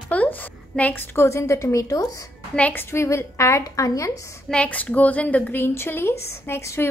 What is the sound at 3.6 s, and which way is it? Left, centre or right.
Speech, left.